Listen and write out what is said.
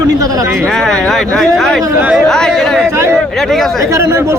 নিন্দা জানাচ্ছি। হ্যাঁ, রাইট, এটা ঠিক আছে। এখানে।